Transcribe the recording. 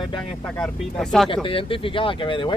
Vean esta carpita azul que está identificada, que by the way,